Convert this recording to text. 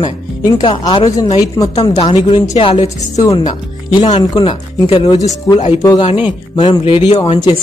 ఇంకా ఆ రోజు నైట్ మొత్తం దాని గురించే ఆలోచిస్తూ ఉన్నా. ఇలా అనుకున్నా, ఇంకా రోజు స్కూల్ అయిపోగానే మనం రేడియో ఆన్.